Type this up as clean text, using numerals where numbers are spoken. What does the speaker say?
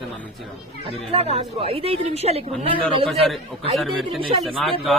నా నుంచి కాదు. మీరు అట్లా కాదు బ్రో, 5-5 నిమిషాలు ఇక్కడ ఉన్న అందరు ఒక్కసారి పెడితేనే ఇస్తా. నాకు.